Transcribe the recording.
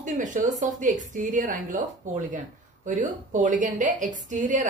The measures of the exterior angle of polygon. ഒരു പോളിഗന്റെ exterior